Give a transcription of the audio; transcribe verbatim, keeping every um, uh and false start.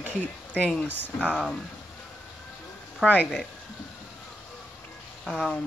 Keep things um, private. Um,